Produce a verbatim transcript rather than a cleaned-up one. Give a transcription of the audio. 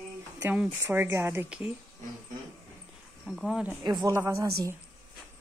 Tem um forgado aqui. Uhum. Agora eu vou lavar as vasilhas.